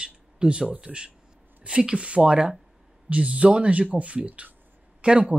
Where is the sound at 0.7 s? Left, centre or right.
Right.